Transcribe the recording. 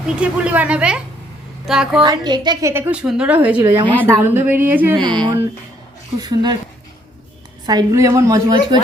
পিঠে পুলি বানাবে। তো এখন আর কেকটা খেতে খুব সুন্দর হয়েছিল, যেমন সুগন্ধ বেরিয়েছে তেমন খুব সুন্দর, সাইডগুলো যেমন মচমচ।